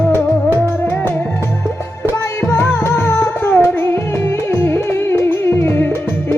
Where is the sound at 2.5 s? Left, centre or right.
Left.